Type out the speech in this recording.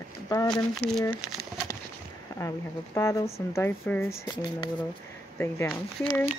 At the bottom here, we have a bottle, some diapers, and a little thing down here.